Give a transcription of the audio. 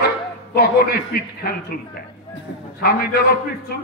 তখন এই পিঠখান চুলকায়, স্বামীটারও পিঠ।